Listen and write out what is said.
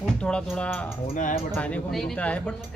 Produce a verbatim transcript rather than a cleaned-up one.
Food थोड़ा थोड़ा खाने को मिलता है, बट।